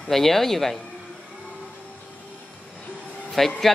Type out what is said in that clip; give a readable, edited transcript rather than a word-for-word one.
Và nhớ như vậy, phải tránh.